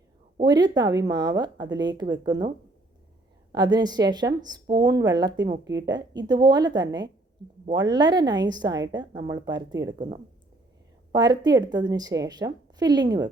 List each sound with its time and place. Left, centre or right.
0.3 s a woman's voice: centre
3.5 s a woman's voice: centre